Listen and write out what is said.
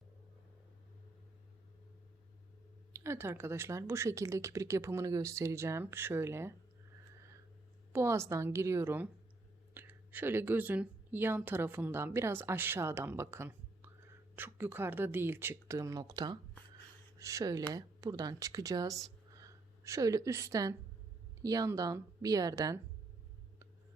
Evet arkadaşlar, bu şekilde kiprik yapımını göstereceğim. Şöyle boğazdan giriyorum. Şöyle gözün yan tarafından biraz aşağıdan bakın. Çok yukarıda değil çıktığım nokta. Şöyle buradan çıkacağız. Şöyle üstten, yandan bir yerden.